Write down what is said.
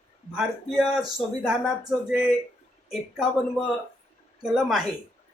भारतीय संविधानाचं जे 51वं कलम आहे.